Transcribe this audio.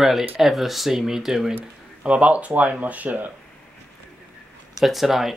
Rarely ever see me doing. I'm about to iron my shirt for tonight.